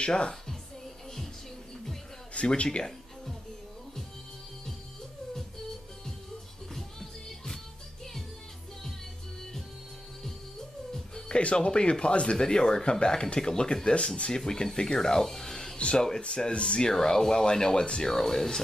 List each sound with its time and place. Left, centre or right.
2.5 s speech: left
10.9 s music: left
11.3 s speech: left
12.4 s speech: left
13.8 s speech: left; by 15.5 s centre
15.5 s music: left
15.8 s speech: left
17.0 s speech: left
18.0 s speech: centre